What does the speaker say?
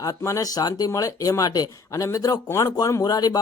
આત્માને શાંતિ મળે એ માટે. અને મિત્રો, કોણ કોણ મોરારી